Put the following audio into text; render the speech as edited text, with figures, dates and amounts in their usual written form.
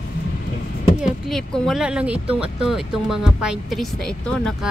Here, clip. Kung wala lang itong mga pine trees na ito, naka